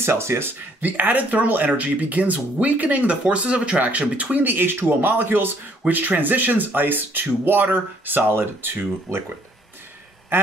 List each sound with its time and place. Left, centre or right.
0.0 s speech: right
10.3 s quack: right